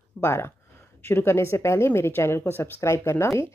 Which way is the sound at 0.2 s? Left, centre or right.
Left.